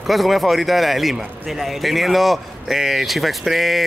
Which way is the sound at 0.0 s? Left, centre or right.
Centre.